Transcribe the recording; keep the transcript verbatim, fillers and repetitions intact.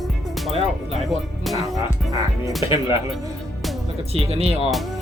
พอแล้วหลายบทอืม อ่าอ่ะอ่านี่เต็มแล้ว แล้วก็ฉีกอันนี้ออก